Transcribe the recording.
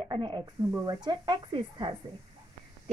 અને એક્સનું બહુવચન એક્સિસ થશે.